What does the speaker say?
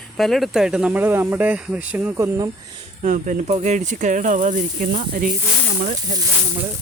പലയിടത്തായിട്ട് നമ്മൾ നമ്മുടെ വൃക്ഷങ്ങൾക്കൊന്നും പിന്നെ പുകയടിച്ച് കേടാവാതിരിക്കുന്ന രീതിയിൽ നമ്മൾ എല്ലാം നമ്മൾ.